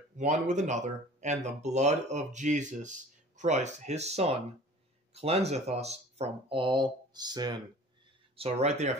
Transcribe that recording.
one with another, and the blood of Jesus Christ, his Son, cleanseth us from all sin. So right there,